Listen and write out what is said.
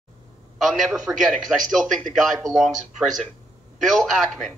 I'll never forget it because I still think the guy belongs in prison. Bill Ackman.